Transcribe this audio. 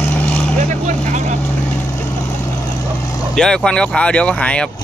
เดี๋ยวไอ้ควันขาวๆเดี๋ยวก็หายครับ